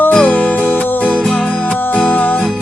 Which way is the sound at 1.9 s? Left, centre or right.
Left.